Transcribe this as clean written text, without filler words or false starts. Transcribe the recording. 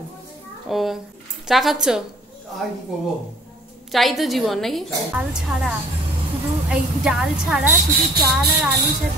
ও চা খাচ্ছ? আর কি করবো, চাই তো জীবন নাকি? ডাল ছাড়া শুধু এই ডাল ছাড়া শুধু চাল আর আলু।